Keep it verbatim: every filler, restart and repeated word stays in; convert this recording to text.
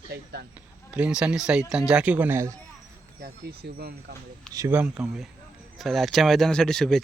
सैतान. प्रिन्स आणि सैतान. जाकी कोण आहे आज? जाकी शुभम कांबळे. शुभम कांबळे. चला, आजच्या मैदानासाठी शुभेच्छा.